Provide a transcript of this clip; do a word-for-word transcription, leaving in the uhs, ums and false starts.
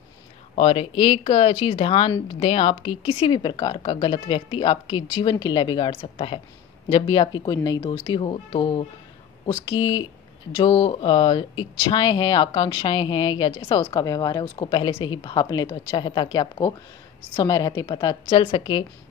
और एक चीज़ ध्यान दें आपकी, किसी भी प्रकार का गलत व्यक्ति आपके जीवन की लय बिगाड़ सकता है। जब भी आपकी कोई नई दोस्ती हो तो उसकी जो इच्छाएं हैं, आकांक्षाएं हैं या जैसा उसका व्यवहार है उसको पहले से ही भांप लें तो अच्छा है, ताकि आपको समय रहते पता चल सके।